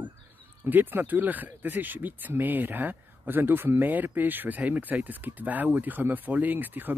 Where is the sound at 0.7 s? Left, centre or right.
Right.